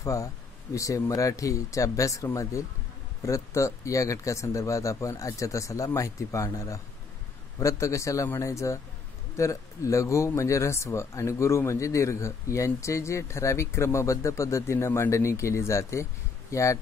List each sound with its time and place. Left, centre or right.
0.0 s speech: left